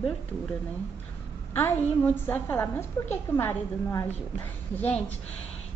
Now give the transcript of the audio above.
Cobertura, né? Aí muitos vão falar, mas por que que o marido não ajuda? Gente,